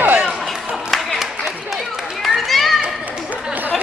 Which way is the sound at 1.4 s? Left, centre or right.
Centre.